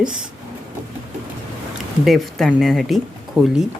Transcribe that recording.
Depth आणण्यासाठी खोली.